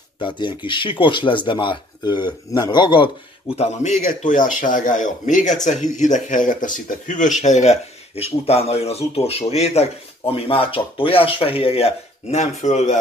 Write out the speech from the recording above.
Tehát ilyen kis sikos lesz, de már nem ragad. Utána még egy tojássárgája, még egyszer hideg helyre teszitek, hűvös helyre, és utána jön az utolsó réteg, ami már csak tojásfehérje, nem fölver.